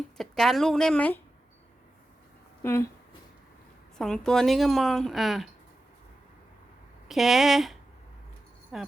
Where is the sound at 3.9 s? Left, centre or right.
Centre.